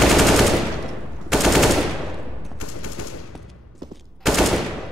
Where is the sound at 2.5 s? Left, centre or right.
Left.